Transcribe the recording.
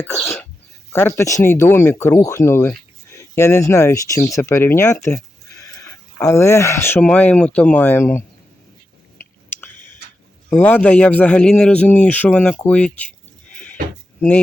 Карточный домик рухнули. Я не знаю, з чим це порівняти, але що маємо, то маємо. Лада, я взагалі не розумію, що вона коїть. В неї